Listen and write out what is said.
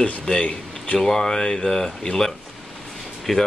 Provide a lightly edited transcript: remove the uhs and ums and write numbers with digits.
Is today, July the 11th,